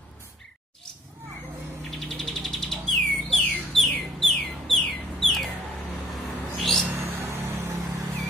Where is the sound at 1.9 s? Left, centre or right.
Centre.